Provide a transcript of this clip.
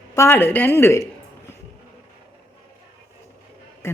പാട് രണ്ടുപേരും.